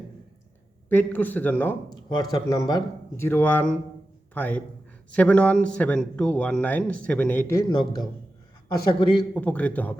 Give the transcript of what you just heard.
Paid কোর্সের জন্য WhatsApp number 01571721978-এ knock দাও। আশা করি উপকৃত হবে।